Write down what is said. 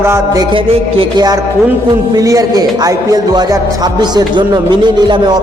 আমরা দেখে নিই কেকেআর কোন কোন প্লেয়ারকে আইপিএল 2026-এর জন্য মিনি নিলামে।